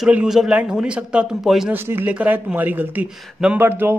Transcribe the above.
Use of land हो नहीं सकता, तुम पॉइजनस चीज लेकर आए, तुम्हारी गलती। नंबर 2।